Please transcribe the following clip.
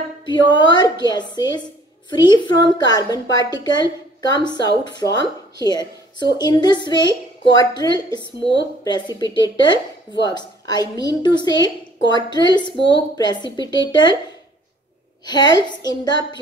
Pure gases free from carbon particle comes out from here. So in this way Cottrell smoke precipitator works. I mean to say Cottrell smoke precipitator helps in the